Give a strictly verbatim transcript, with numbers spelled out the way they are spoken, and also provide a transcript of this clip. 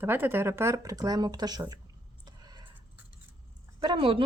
Давайте тепер приклеїмо пташочку. Беремо одну.